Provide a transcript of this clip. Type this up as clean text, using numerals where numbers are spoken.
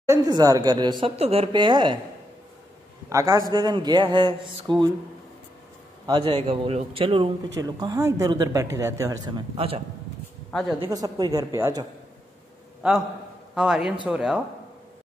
इंतजार कर रहे हो? सब तो घर पे है। आकाश गगन गया है स्कूल, आ जाएगा वो लोग। चलो रूम पे चलो, कहाँ इधर उधर बैठे रहते हो हर समय। आ जाओ आ जाओ, देखो सब कोई घर पे, आ जाओ, आओ आओ। आर्यन सो रहा है, आओ।